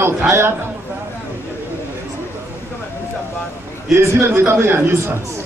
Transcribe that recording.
Now tired. Is even becoming a nuisance.